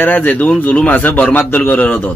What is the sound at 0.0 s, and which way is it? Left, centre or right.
A man's voice, left.